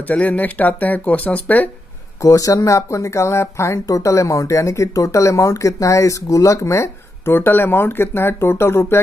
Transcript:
चलिए नेक्स्ट आते हैं क्वेश्चंस पे। क्वेश्चन में आपको निकालना है find total amount, यानी कि टोटल अमाउंट कितना है इस गुल्लक में, टोटल अमाउंट कितना है, टोटल रुपया।